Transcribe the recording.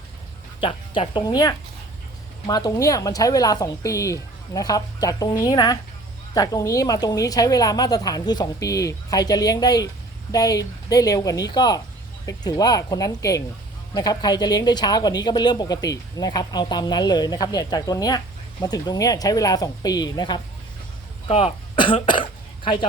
จากตรงเนี้ย มาตรงเนี้ยมันใช้เวลา 2 ปีนะครับ จากตรงนี้นะ จากตรงนี้มาตรงนี้ใช้เวลามาตรฐานคือ 2 ปี ใครจะเลี้ยงได้เร็วกว่านี้ก็ ถือว่าคนนั้นเก่งนะครับ ใครจะเลี้ยงได้ช้ากว่านี้ก็เป็นเรื่องปกตินะครับ เอาตามนั้นเลยนะครับเนี่ยจากตรงเนี้ยมาถึงตรงเนี้ยใช้เวลา 2 ปีนะครับ ก็ ใครจะ